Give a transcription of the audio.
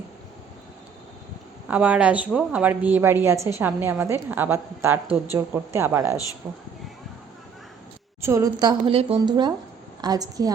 আবার আসবো, আবার বিয়ে বাড়ি আছে সামনে আমাদের, আবার তার তোড়জোড় করতে আবার আসবো। চলুন তাহলে বন্ধুরা, আজকে।